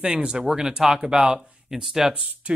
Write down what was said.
Things that we're going to talk about in steps 2,